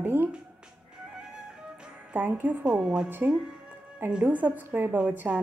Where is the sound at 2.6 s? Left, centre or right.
Centre.